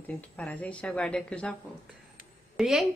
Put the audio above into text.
Tenho que parar, gente, aguarda que eu já volto. E